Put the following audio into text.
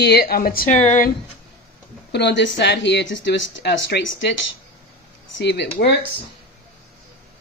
Here, I'm gonna turn, put on this side here, just do a straight stitch. See if it works.